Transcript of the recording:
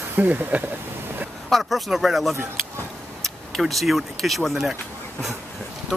On a personal note, Red, I love you. Can't wait to see you and kiss you on the neck. Don't